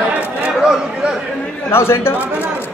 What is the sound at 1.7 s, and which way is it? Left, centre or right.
Speech, left.